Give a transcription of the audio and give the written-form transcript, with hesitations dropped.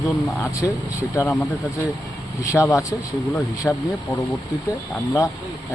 জন আছে সেটার আমাদের কাছে হিসাব আছে, সেগুলো হিসাব নিয়ে পরবর্তীতে আমরা।